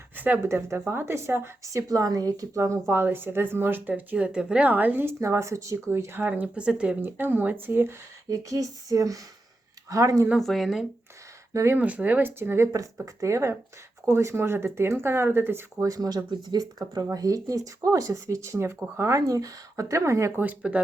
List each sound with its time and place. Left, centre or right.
0.4 s a woman's voice: right
5.2 s a woman's voice: right; by 6.9 s centre
7.0 s a woman's voice: right
8.3 s speech: right
10.4 s speech: centre
11.5 s speech: right
11.8 s a woman's voice: centre
15.8 s speech: right
20.4 s speech: centre